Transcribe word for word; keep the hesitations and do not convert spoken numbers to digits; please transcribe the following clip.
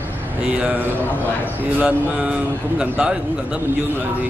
Thì, uh, thì lên uh, cũng gần tới cũng gần tới Bình Dương rồi thì.